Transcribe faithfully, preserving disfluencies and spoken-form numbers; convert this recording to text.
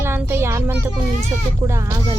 ಅಂತ ಯಾರ ಮಂತಕ್ಕೂ ನಿಲ್ಸೋಕ್ಕೂ ಕೂಡ ಆಗಲ್ಲ.